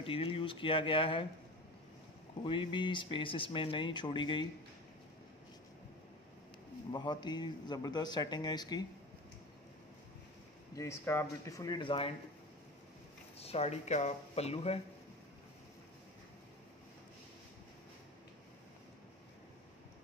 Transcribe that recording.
Material use किया गया है, कोई भी स्पेस इसमें नहीं छोड़ी गई। बहुत ही ज़बरदस्त सेटिंग है इसकी। ये इसका ब्यूटीफुली डिज़ाइंड साड़ी का पल्लू है।